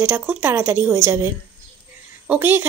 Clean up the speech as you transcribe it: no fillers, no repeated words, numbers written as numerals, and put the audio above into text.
এটা খুব তাড়াতাড়ি হয়ে যাবে। ওকে।